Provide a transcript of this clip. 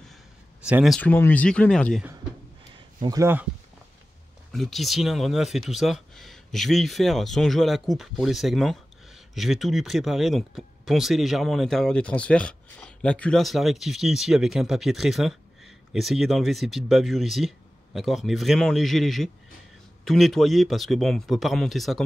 C'est un instrument de musique, le merdier. Donc là, le petit cylindre neuf et tout ça, je vais y faire son jeu à la coupe pour les segments. Je vais tout lui préparer, donc poncer légèrement l'intérieur des transferts. La culasse, la rectifier ici avec un papier très fin. Essayer d'enlever ces petites bavures ici, d'accord? Mais vraiment léger, léger. Tout nettoyer parce que bon, on peut pas remonter ça comme